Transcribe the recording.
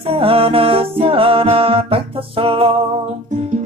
Sana, sana, taita solo.